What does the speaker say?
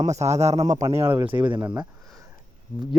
நம்ம சாதாரணமாக பண்ணையாளர்கள் செய்வது என்னென்னா,